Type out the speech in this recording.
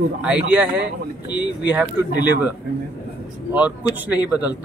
Idea है कि we have to deliver और कुछ नहीं बदलता।